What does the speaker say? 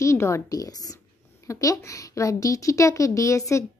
Dot ds. ওকে, এবার ডিটিটাকে DS এর।